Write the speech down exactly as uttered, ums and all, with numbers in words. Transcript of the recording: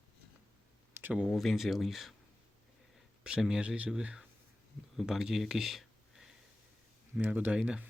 Trzeba było więcej ogniw przemierzyć, żeby były bardziej jakieś miarodajne.